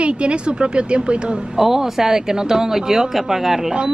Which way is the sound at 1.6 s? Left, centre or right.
Centre.